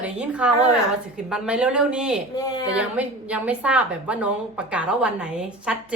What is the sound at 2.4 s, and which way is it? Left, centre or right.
Speech, centre.